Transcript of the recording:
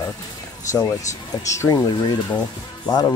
So it's extremely readable. A lot of